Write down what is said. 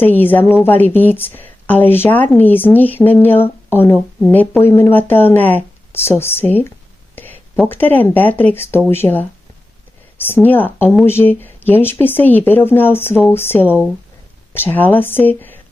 Se jí zamlouvali víc, ale žádný z nich neměl ono nepojmenovatelné cosi, po kterém Beatrix toužila. Snila o muži, jenž by se jí vyrovnal svou silou. Přála si,